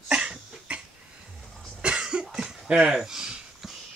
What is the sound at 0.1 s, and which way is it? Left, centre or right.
Cough, right.